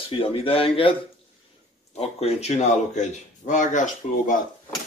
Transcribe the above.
Fiam ide enged, akkor én csinálok egy vágáspróbát.